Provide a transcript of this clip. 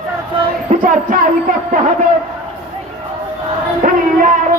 বিচার চাই, করতে হবে। দুনিয়ার।